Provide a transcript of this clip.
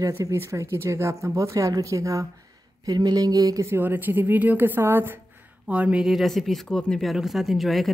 Recipes try कीजिएगा। अपना बहुत ख्याल रखिएगा। फिर मिलेंगे किसी और अच्छी सी वीडियो के साथ, और मेरी रेसिपीज़ को अपने प्यारों के साथ एंजॉय करें।